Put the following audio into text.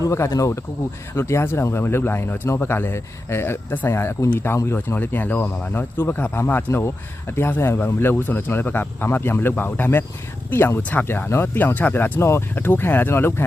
တို့ဘက်ကကျွန်တော်တို့တခုခုအဲ့လိုတရားစွဲတာမျိုးလုပ်လာရင်တော့ကျွန်တော်ဘက်ကလည်းသက်ဆိုင်ရာအကူအညီတောင်းပြီးတော့ကျွန်တော်လည်းပြန်လုပ်ရမှာပါနော်။သူတို့ဘက်ကဘာမှကျွန်တော်တရားစွဲရမှာမလုပ်ဘူးဆိုတော့ကျွန်တော်လည်းဘက်ကဘာမှပြန်မလုပ်ပါဘူး။ဒါပေမဲ့သိအောင်လို့ချပြတာနော်။သိအောင်ချပြတာကျွန်တော်အထိုးခံရတာကျွန်တော်လုပ်ခံ။